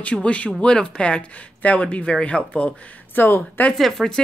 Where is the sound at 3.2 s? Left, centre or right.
Left.